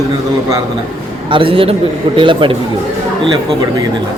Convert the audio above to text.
ഇതിനകത്തുള്ള പ്രാർത്ഥന. അർജുൻ ചേട്ടൻ കുട്ടികളെ പഠിപ്പിക്കുമോ? ഇല്ല, ഇപ്പോൾ പഠിപ്പിക്കുന്നില്ല.